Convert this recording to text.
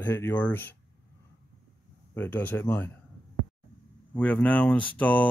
Hit yours, but it does hit mine. We have now installed